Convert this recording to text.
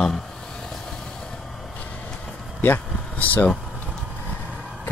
Yeah, so.